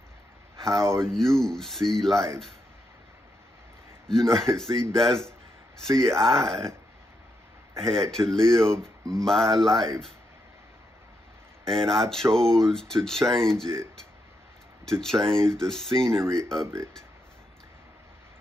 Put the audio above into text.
How you see life. You know, see, I had to live my life, and I chose to change it, to change the scenery of it.